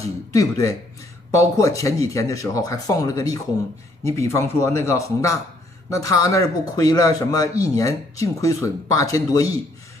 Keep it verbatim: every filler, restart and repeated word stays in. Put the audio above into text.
对不对？包括前几天的时候还放了个利空，你比方说那个恒大，那他那儿不亏了什么一年净亏损八千多亿。